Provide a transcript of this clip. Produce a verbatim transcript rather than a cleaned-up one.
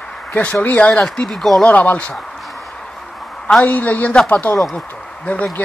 Que se olía era el típico olor a balsa. Hay leyendas para todos los gustos, desde que